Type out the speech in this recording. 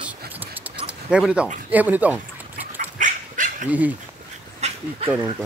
E aí, bonitão? E aí, bonitão? Ih, eita, não.